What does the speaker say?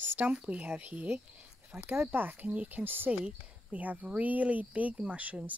Stump we have here. If I go back and you can see we have really big mushrooms.